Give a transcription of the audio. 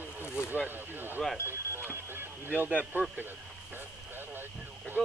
He was right. He was right. He nailed that perfect.